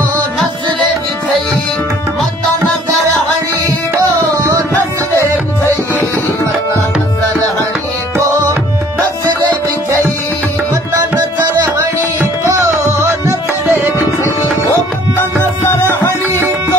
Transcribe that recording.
نظر وجهئي، متان نظر هڻي ڪو نظر وجهئي، متان نظر هڻي ڪو نظر وجهئي، متان نظر هڻي ڪو نظر وجهئي، او متان نظر هڻي ڪو.